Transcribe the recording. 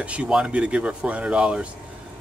She wanted me to give her $400.